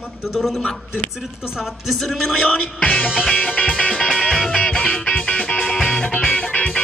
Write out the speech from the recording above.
って泥沼ってつるっと触ってスルメのように。